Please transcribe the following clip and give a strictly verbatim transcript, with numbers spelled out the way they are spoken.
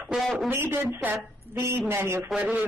Well, Lee did set the menu for the